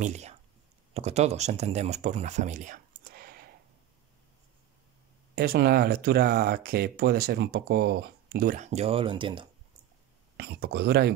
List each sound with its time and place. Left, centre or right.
0.0 s speech: right
5.3 s speech: right
10.3 s speech: right